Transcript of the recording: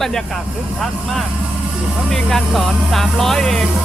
บรรยากาศคึกคักมากเขามีการสอน 300 เอง